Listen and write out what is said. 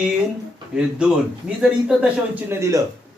हे 2. मी जर इथं दशांश चिन्ह दिलं.